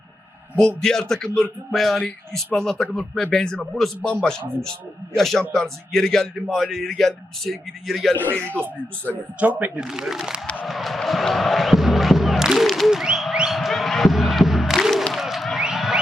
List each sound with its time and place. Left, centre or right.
0.8 s a man's voice: centre
8.1 s speech: left
9.4 s speech: centre
9.8 s speech: centre
10.4 s a man's voice: centre
10.7 s crowd: centre
15.6 s a sound: centre